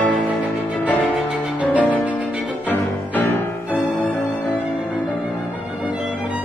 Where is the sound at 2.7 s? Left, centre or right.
Left.